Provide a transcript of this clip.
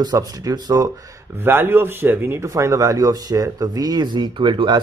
Substitute. So value of share, we need to find the value of share. So V is equal to, as